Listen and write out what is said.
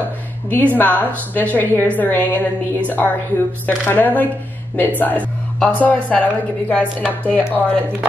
These match. This right here is the ring, and then these are hoops. They're kind of like mid-size. Also, I said I would give you guys an update on the